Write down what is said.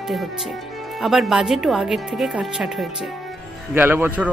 হচ্ছে। আবার বাজেটও আগের থেকে কাটছাট হয়েছে। গেল বছর।